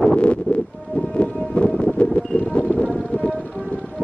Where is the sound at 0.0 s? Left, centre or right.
Left.